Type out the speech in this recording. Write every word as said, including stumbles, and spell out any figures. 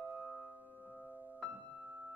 (no speech)